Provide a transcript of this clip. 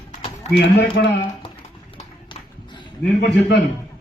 మీ అందరికి కూడా నేను కూడా చెప్పాను.